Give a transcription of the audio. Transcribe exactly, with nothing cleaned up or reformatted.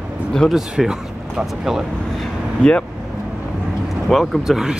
Huddersfield. That's a pillar. Yep. Welcome to Huddersfield.